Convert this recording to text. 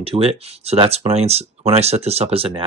Into it. So that's when I set this up as a